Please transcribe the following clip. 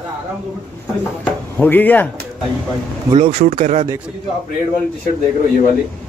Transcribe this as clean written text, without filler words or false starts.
होगी क्या? Vlog shoot कर रहा है, देख सकते हो। जो आप रेड वाली टी शर्ट देख रहे हो, ये वाली।